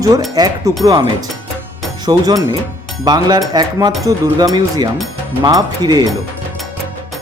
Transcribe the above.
পুজোর এক টুকরো আমেজ। সৌজন্যে বাংলার একমাত্র দুর্গা মিউজিয়াম মা ফিরে এলো।